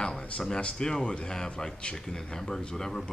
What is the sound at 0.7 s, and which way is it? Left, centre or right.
Speech, centre.